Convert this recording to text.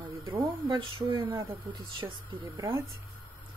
Ведро большое надо будет сейчас перебрать.